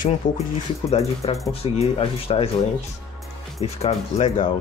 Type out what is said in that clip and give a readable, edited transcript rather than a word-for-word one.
Tinha um pouco de dificuldade para conseguir ajustar as lentes e ficar legal.